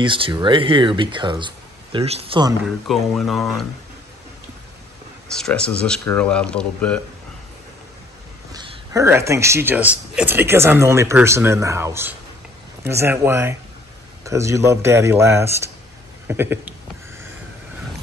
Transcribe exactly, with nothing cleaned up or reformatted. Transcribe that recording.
These two right here because there's thunder going on. Stresses this girl out a little bit. Her, I think she just, it's because I'm the only person in the house. Is that why? Because you love daddy last.